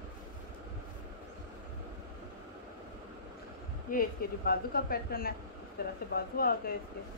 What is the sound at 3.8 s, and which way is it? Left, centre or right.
Speech, left.